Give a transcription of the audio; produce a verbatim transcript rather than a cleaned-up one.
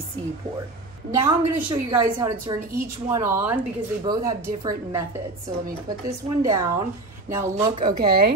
C port. Now I'm gonna show you guys how to turn each one on because they both have different methods. So let me put this one down. Now look, okay?